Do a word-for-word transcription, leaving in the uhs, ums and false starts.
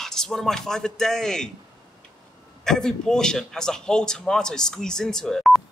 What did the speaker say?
That's one of my five a day. Every portion has a whole tomato squeezed into it.